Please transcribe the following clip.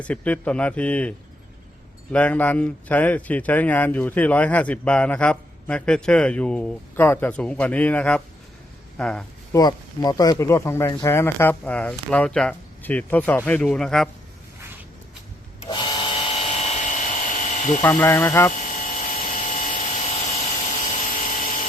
10 ลิตรต่อนาที แรงดันใช้ฉีดใช้งานอยู่ที่ 150 บาร์นะครับ max pressure อยู่ก็จะสูงกว่านี้นะครับ ลวดมอเตอร์เป็นลวดทองแดงแท้นะครับเราจะฉีดทดสอบให้ดูนะครับ ดูความแรงนะครับ